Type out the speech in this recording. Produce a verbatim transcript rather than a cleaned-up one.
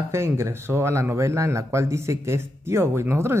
Ingresó a la novela en la cual dice que es tío, güey. Nosotros.